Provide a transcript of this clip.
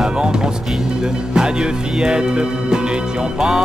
Avant qu'on se quitte, adieu fillette, nous n'étions pas.